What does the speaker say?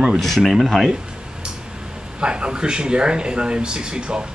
With just your name and height. Hi, I'm Christian Gehring, and I am 6 feet tall.